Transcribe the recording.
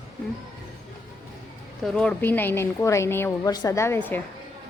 તો રોડ ભીનાઈ નહીં, કોરાઈ નહીં એવો વરસાદ આવે છે.